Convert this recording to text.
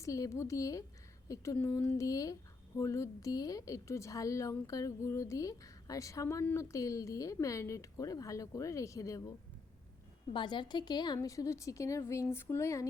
লেবু দিয়ে, একটু নুন দিয়ে, হলুদ দিয়ে, একটু ঝাল লঙ্কার গুঁড়ো দিয়ে আর সামান্য তেল দিয়ে ম্যারিনেট করে ভালো করে রেখে দেব। বাজার থেকে আমি শুধু চিকেনের উইংসগুলোই আনি।